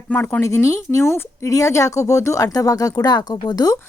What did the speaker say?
ಮಾಡ್ಕೊಂಡಿದ್ದೀನಿ. ನೀವು ಇಡಿಯಾಗಿ ಹಾಕೋಬೋದು, ಅರ್ಧ ಭಾಗ ಕೂಡ ಹಾಕೋಬೋದು.